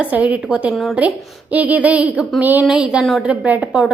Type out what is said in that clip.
Side ಇಟ್ಕೋತೇನೆ ನೋಡ್ರಿ. ಈಗ main ಇದು ನೋಡ್ರಿ, ಬ್ರೆಡ್ ಪೌಡರ್.